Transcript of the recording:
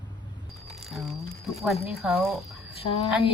เอาทุกวันนี้เขา ใช่ อัน